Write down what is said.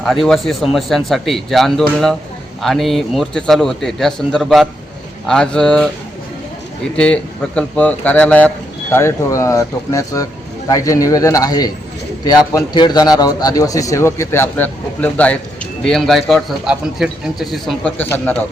आदिवासी समस्यांसाठी जे आंदोलनं आणि मोर्चे चालू होते, त्या संदर्भात आज इथे प्रकल्प कार्यालयात टाळे ठोकण्याचं काय जे निवेदन आहे ते आपण थेट जाणार आहोत. आदिवासी सेवक इथे आपल्या उपलब्ध आहेत, DM Gaikwad sir, आपण थेट त्यांच्याशी संपर्क साधणार आहोत.